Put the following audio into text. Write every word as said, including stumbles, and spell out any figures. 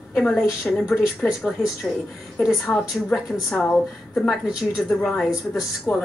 Immolation in British political history. It is hard to reconcile the magnitude of the rise with the squalor.